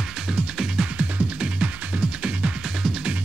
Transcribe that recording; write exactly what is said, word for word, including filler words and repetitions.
(no speech)